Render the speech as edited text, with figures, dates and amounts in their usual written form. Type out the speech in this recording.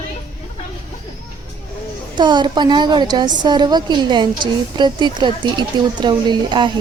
तर पन्हाळगडच्या सर्व किल्ल्यांची प्रतिकृती इथे उतरवलेली आहे.